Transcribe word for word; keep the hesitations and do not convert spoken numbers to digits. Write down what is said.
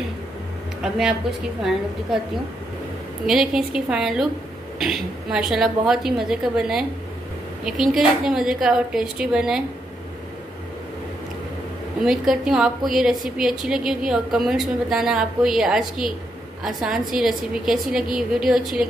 अब मैं आपको इसकी फाइनल लुक दिखाती हूँ। ये देखें इसकी फाइनल लुक, माशाल्लाह बहुत ही मज़े का बना है। यकीन करें इतने मज़े का और टेस्टी बना है। उम्मीद करती हूँ आपको ये रेसिपी अच्छी लगी होगी और कमेंट्स में बताना आपको ये आज की आसान सी रेसिपी कैसी लगी, वीडियो अच्छी लगी।